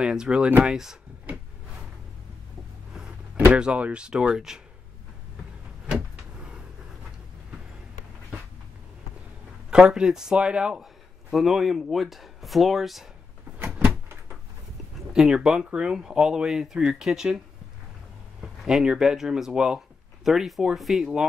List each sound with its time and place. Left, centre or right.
0.0 s speech: centre
3.5 s speech: centre
9.7 s a man's voice: centre
13.6 s a sound: right
15.1 s speech: centre
18.6 s speech: centre